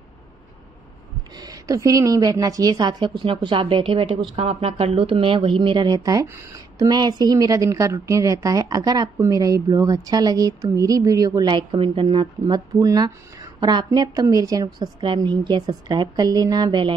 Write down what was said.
तो फ्री नहीं बैठना चाहिए, साथ का कुछ ना कुछ आप बैठे बैठे कुछ काम अपना कर लो, तो मैं वही मेरा रहता है। तो मैं ऐसे ही मेरा दिन का रूटीन रहता है। अगर आपको मेरा ये ब्लॉग अच्छा लगे तो मेरी वीडियो को लाइक कमेंट करना मत भूलना, और आपने अब तक मेरे चैनल को सब्सक्राइब नहीं किया सब्सक्राइब कर लेना, बेल।